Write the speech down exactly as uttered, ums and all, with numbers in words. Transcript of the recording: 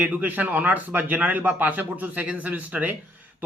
Education honours বা general বা পাশে পড়ছো সেকেন্ড সেমিস্টারে।